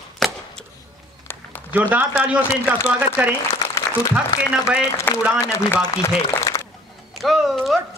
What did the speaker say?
जोरदार तालियों से इनका स्वागत करें। तू थक के न बैठ की उड़ान अभी बाकी है।